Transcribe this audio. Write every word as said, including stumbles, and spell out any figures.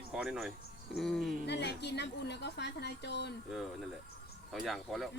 คอนิดหน่อย อืม นั่นแหละกินน้ำอุ่นแล้วก็ฟ้าทลายโจร เออ นั่นแหละสองอย่างพอแล้ว